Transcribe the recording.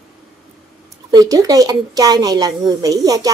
Vì trước đây anh trai này là người Mỹ da trắng.